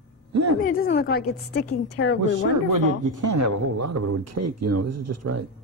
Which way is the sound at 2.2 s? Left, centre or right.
Right.